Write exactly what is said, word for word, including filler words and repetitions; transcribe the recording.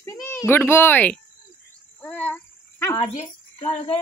Good boy.